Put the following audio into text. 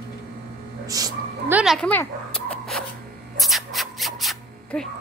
Luna, come here. Come here.